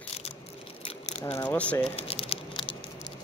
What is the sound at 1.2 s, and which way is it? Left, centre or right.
Speech, centre.